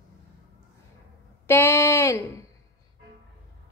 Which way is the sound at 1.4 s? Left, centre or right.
Centre.